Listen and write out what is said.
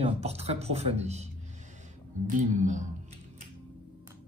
Un portrait profané. Bim.